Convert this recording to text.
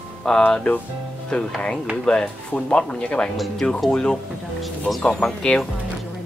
Được từ hãng gửi về full box luôn nha các bạn, mình chưa khui luôn, vẫn còn băng keo.